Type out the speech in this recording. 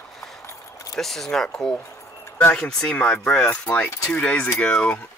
This is not cool. I can see my breath like 2 days ago.